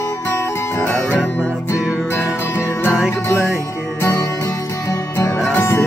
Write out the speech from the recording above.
I wrap my fear around me like a blanket, and I sit.